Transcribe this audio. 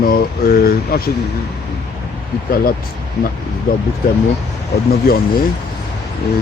Znaczy kilka lat dobrych temu odnowiony.